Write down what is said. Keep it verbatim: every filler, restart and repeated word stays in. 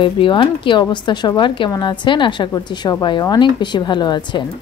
Everyone, কি অবস্থা সবার, কেমন আছেন? আশা করছি সবাই অনেক বেশি ভালো আছেন।